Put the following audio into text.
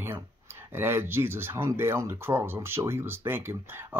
him. And as Jesus hung there on the cross, I'm sure he was thinking,